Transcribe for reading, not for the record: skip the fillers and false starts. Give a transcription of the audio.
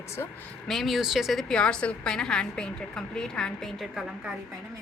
మేము యూస్ చేసేది pure silk పైన hand painted, complete hand painted Kalamkari పైన.